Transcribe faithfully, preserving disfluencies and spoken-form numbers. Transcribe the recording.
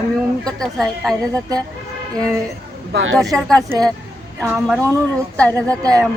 আমি অনুরোধ করতে চাই তাইরে যাতে এ, দেশের কাছে আমার অনুরোধ, তাইরে যাতে।